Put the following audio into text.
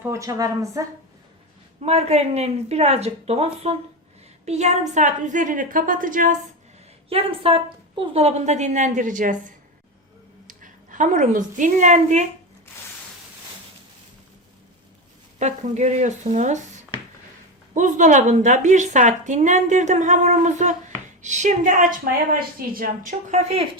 Poğaçalarımızı. Margarinlerimiz birazcık donsun. Bir yarım saat üzerini kapatacağız. Yarım saat buzdolabında dinlendireceğiz. Hamurumuz dinlendi. Bakın görüyorsunuz. Buzdolabında bir saat dinlendirdim hamurumuzu. Şimdi açmaya başlayacağım. Çok hafif.